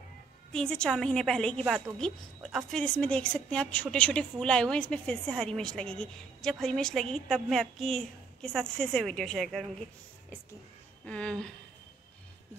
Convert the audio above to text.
3 से 4 महीने पहले की बात होगी। और अब फिर इसमें देख सकते हैं आप छोटे छोटे फूल आए हुए हैं, इसमें फिर से हरी मिर्च लगेगी। जब हरी मिर्च लगेगी तब मैं आपकी के साथ फिर से वीडियो शेयर करूँगी इसकी।